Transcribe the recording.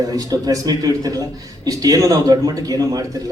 ಇಷ್ಟು press meet ಇಡ್ತಿರಲಿಲ್ಲ, ಇಷ್ಟೇನು ನಾವು ದೊಡ್ಡ ಮಟ್ಟಕ್ಕೆ ಏನೂ ಮಾಡ್ತಿರಲಿಲ್ಲ.